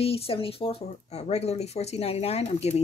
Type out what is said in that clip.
$3.74 for regularly $14.99. I'm giving